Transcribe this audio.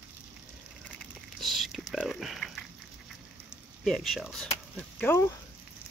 Scoop out the eggshells. There we go.